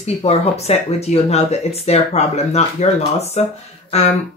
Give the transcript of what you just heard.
People are upset with you now that it's their problem, not your loss.